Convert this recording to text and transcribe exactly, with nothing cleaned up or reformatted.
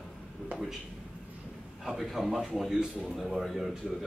which have become much more useful than they were a year or two ago.